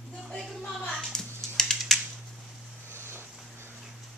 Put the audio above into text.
The big mama.